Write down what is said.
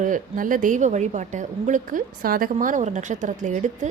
நல்ல தெய்வ வழிபாட்டை உங்களுக்கு சாதகமான ஒரு நட்சத்திரத்தில் எடுத்து.